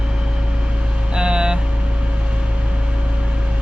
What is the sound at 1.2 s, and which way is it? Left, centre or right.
Speech, right.